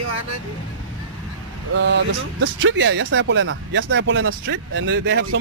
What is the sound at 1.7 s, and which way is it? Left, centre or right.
Speech, right.